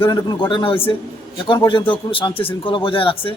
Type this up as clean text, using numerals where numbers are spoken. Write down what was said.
ধরনের কোনো ঘটনা হয়েছে, এখন পর্যন্ত কোনো শান্তি শৃঙ্খলা বজায় রাখছে।